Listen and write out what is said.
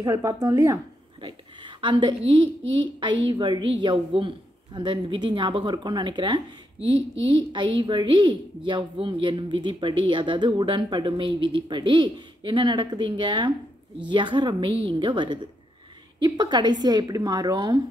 பார்த்தோம் இல்லையா? ரைட். அந்த இ இ ஐ வழி யவ்வும், அந்த விதி ஞாபகம் இருக்கும்னு நினைக்கிறேன். இ இ ஐ வழி யவ்வும் என்னும் விதிப்படி, அதாவது உடன்படுமை விதிப்படி என்ன நடக்குது இங்கே? யகர மெய் இங்கே வருது. இப்போ கடைசியாக எப்படி மாறும்?